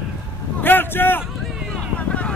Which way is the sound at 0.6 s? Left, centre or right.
Left.